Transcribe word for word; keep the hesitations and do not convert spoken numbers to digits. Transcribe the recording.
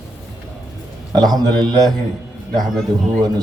আলহামদুলিল্লাহ নাহমাদুহু।